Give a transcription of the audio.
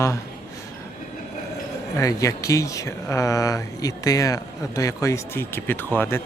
Який іти, до якої стійки підходити.